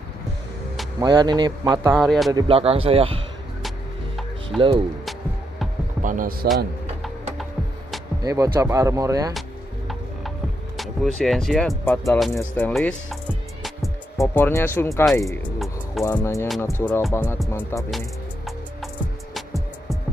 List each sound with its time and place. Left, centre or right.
1.0 s speech: centre
2.0 s speech: centre
2.3 s speech: right
4.6 s speech: right
6.0 s speech: right
8.2 s speech: centre
11.1 s speech: centre
12.4 s music: centre
14.2 s speech: centre
16.0 s music: centre
17.9 s music: centre